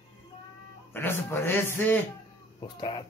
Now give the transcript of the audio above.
Pero no se parece. Pues está.